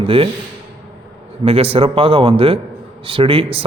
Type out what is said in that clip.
மிக சிறப்பாக ஷிரடி.